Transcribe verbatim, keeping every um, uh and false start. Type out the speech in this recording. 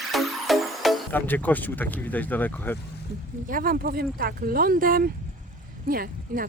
Tam, gdzie kościół taki widać daleko. Ja wam powiem tak, lądem... Nie, inaczej.